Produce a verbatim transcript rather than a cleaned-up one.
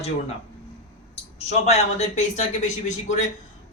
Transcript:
ওড়না। সবাই আমাদের পেজটাকে বেশি বেশি করে।